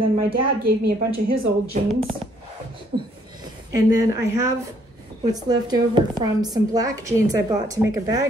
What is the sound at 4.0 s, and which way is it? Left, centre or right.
A woman's voice, centre.